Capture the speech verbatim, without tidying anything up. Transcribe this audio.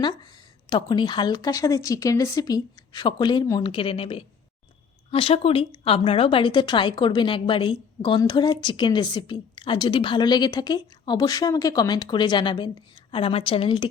না, তখন এই হালকা স্বাদের চিকেন রেসিপি সকলের মন কেড়ে নেবে। আশা করি আপনারাও বাড়িতে ট্রাই করবেন একবার এই গন্ধরাজ চিকেন রেসিপি। আর যদি ভালো লেগে থাকে, অবশ্যই আমাকে কমেন্ট করে জানাবেন। আর আমার চ্যানেলটি।